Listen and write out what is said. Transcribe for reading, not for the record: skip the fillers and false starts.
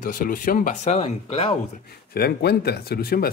Solución basada en cloud. ¿Se dan cuenta? Solución basada.